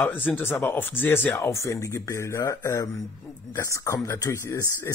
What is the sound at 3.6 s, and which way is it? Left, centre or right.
Speech, left.